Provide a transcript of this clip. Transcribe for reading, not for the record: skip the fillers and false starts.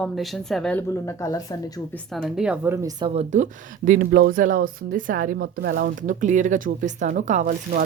Combinations available ఉన్న colours అన్ని చూపిస్తానండి, ఎవరు మిస్ అవ్వద్దు. దీని బ్లౌజ్ ఎలా వస్తుంది, శారీ మొత్తం ఎలా ఉంటుందో క్లియర్గా చూపిస్తాను. కావాల్సిన.